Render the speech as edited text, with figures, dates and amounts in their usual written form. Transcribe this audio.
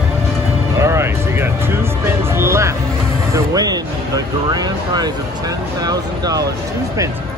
All right, so you got 2 spins left to win the grand prize of $10,000. 2 spins.